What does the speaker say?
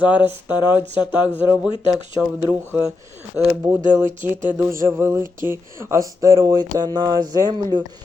Зараз стараються так зробити, якщо вдруг буде летіти дуже великий астероїд на Землю.